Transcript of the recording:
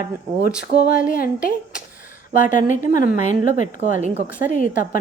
ఓర్చుకోవాలి అంటే వాటన్నిటిని మనం మైండ్లో పెట్టుకోవాలి. ఇంకొకసారి తప్పు.